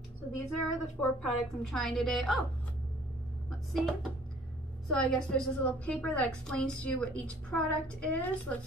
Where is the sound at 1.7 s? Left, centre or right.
Centre.